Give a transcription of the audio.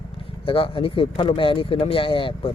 แล้วก็อันนี้คือพัดลมแอร์นี่คือน้ำยาแอร์เปิด